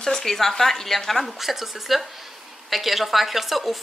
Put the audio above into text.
Ça parce que les enfants, ils aiment vraiment beaucoup cette saucisse-là. Fait que je vais faire cuire ça au